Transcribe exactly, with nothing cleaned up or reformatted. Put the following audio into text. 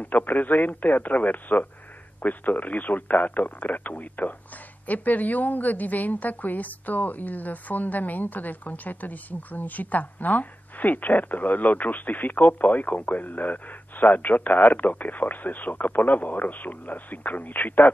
Presente attraverso questo risultato gratuito. E per Jung diventa questo il fondamento del concetto di sincronicità, no? Sì, certo, lo, lo giustificò poi con quel saggio tardo che forse è il suo capolavoro sulla sincronicità.